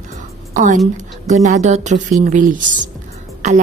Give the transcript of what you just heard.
On gonadotrophin release.